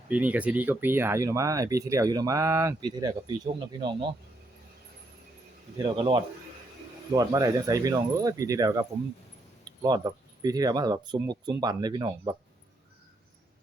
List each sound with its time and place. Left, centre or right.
0.1 s speech: centre
5.7 s speech: right